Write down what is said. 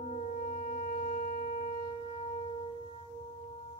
(no speech)